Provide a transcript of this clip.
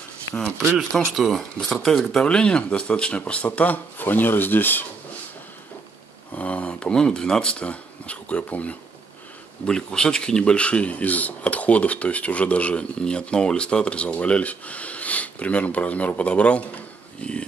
Прелесть в том, что быстрота изготовления, достаточная простота. Фанера здесь, по-моему, 12, насколько я помню. Были кусочки небольшие из отходов, то есть уже даже не от нового листа отрезал, валялись. Примерно по размеру подобрал и